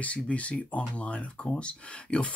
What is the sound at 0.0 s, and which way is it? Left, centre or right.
Speech, left.